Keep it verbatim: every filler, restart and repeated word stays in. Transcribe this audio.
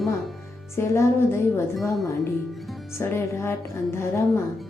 સેલારો દઈ વધવા માંડી. સળેળાટ અંધારામાં.